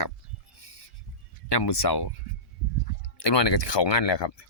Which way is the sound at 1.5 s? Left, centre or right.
Left.